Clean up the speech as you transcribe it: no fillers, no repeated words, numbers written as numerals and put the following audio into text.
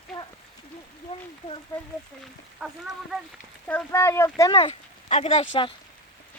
Gelin tavukları göstereyim. Aslında burada tavuklar yok, değil mi? Arkadaşlar.